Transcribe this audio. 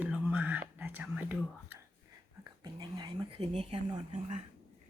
ลงมาเราจะมาดู ว่าก็เป็นยังไงเมื่อคืนนี้แค่นอนข้างล่าง